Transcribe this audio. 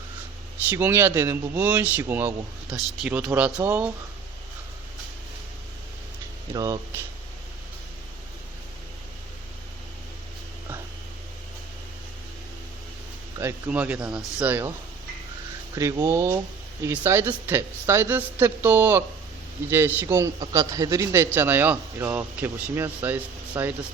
시공해야 되는 부분 시공하고 다시 뒤로 돌아서 이렇게 깔끔하게 다 놨어요. 그리고 이게 side step도 이제 시공 아까 해드린다 했잖아요. 이렇게 보시면 사이드.